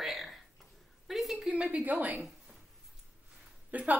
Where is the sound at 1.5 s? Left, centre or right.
Right.